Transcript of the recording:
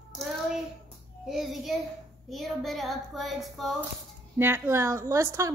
Really is to get a little bit of upgrades first. Now, well, let's talk.